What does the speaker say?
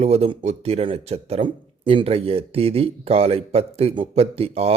முழுவதும் உத்திர நட்சத்திரம். இன்றைய தீதி காலை 10:36.